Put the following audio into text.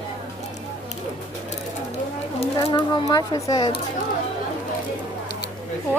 I don't know how much is it.